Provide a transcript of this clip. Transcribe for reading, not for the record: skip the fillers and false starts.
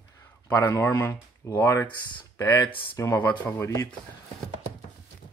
Paranorman, Lorax, Pets, meu malvado favorito.